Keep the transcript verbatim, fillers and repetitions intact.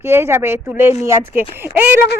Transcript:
কে যাবে তুলে নিয়ে আজকে। এই লঙ্কা।